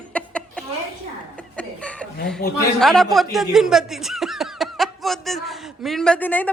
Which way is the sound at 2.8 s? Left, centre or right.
Centre.